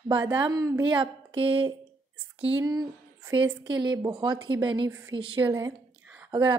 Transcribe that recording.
बादाम भी आपके स्किन फेस के लिए बहुत ही बेनिफिशियल है। अगर।